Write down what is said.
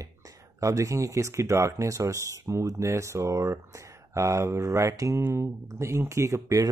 तो आप देखेंगे कि इसकी डार्कनेस और स्मूथनेस और राइटिंग इंक की एक।